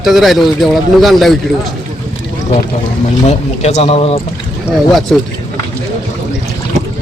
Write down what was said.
राहिलं होतं देवळात, मग आणला इकडे उचलून. बरं बरं म्हणजे मुख्या जनावराला पण वाचवते.